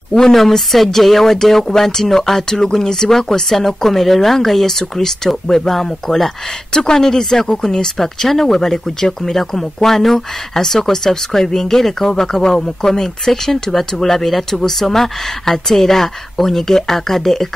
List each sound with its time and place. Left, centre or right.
0.3 s speech: centre